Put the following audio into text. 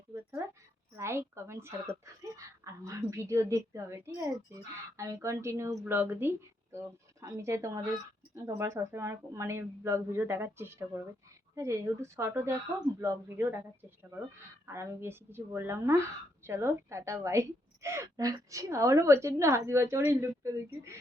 কী করতে হবে? Like, comment, share করতে হবে আর আমার ভিডিও দেখতে হবে, ঠিক আছে? আমি কন্টিনিউ ব্লগ দিই, তো আমি চাই তোমরা সবসময় আমার মানে ব্লগ ভিডিও দেখার চেষ্টা করবে, ঠিক আছে? যেহেতু শর্টও দেখো, ব্লগ ভিডিও দেখার চেষ্টা করো। আর আমি বেশি কিছু বললাম না, চলো টাটা বাই, রাখছি। আমারও প্রচণ্ড হাসি পাচ্ছে আমার এই লুকটা দেখে।